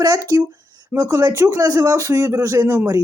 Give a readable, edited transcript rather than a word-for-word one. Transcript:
Предків Миколайчук називав свою дружину Марію.